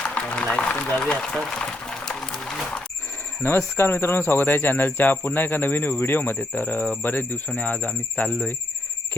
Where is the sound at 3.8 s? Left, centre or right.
Left.